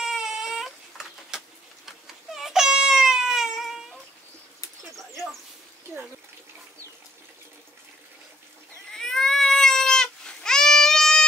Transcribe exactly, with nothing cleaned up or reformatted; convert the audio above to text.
के भयो?